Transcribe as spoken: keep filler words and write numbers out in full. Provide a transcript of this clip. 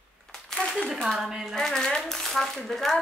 Salted caramel. M and M's salted.